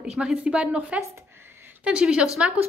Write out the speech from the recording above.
Ich mache jetzt die beiden noch fest. Dann schiebe ich aufs Markus.